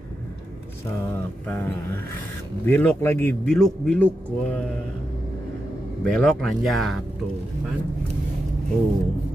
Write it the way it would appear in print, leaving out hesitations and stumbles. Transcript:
Sok tah. Biluk lagi, biluk biluk. Wah. Belok nanjak tuh kan. Tuh.